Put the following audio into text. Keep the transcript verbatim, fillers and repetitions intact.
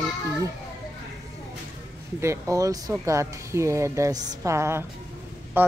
E. They also got here the spa.